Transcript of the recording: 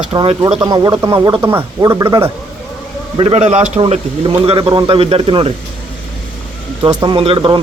Last round ಐತಿ. ಓಡತಮ್ಮ, ಓಡತಮ್ಮ, ಓಡತಮ್ಮ, ಓಡು, ಬಿಡಬೇಡ, ಬಿಡಬೇಡ. ಲಾಸ್ಟ್ ರೌಂಡ್ ಐತಿ. ಇಲ್ಲಿ ಮುಂದ್ಗಡೆ ಬರುವಂಥ ವಿದ್ಯಾರ್ಥಿ ನೋಡ್ರಿ, ತೋರಿಸ್ತಮ್ಮ ಮುಂದ್ಗಡೆ ಬರುವಂಥ.